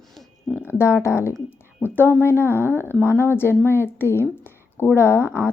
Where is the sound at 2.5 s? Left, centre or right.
Right.